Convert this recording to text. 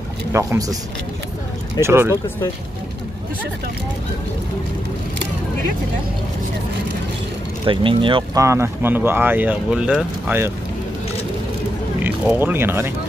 Yoqimsiz. Chiroyli. Это Сколько стоит? 1100. Берете, да? Так, menga yoqqani mana bu ayiq bo'ldi. Ayiq og'irligini qarang.